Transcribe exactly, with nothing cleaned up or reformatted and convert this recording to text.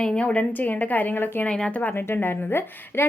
കഴിഞ്ഞാൽ ഉടൻ ചെയ്യേണ്ട കാര്യങ്ങളൊക്കെയാണ് അതിനകത്ത് പറഞ്ഞിട്ടുണ്ടായിരുന്നത്.